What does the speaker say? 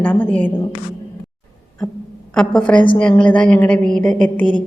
മതിയായിരുന്നു. അപ്പോൾ ഫ്രണ്ട്സ്, ഞങ്ങളിതാ ഞങ്ങളുടെ വീട് എത്തിയിരിക്കും.